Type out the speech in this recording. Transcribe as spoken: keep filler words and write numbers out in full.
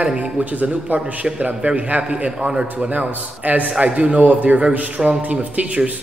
Which is a new partnership that I'm very happy and honored to announce, as I do know of their very strong team of teachers.